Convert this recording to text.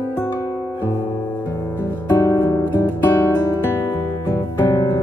(no speech)